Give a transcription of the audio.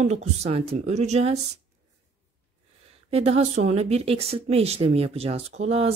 19 santim öreceğiz. Ve daha sonra bir eksiltme işlemi yapacağız. Kol ağzı.